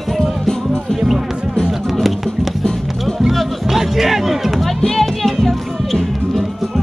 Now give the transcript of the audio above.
Падение! Падение сейчас будет!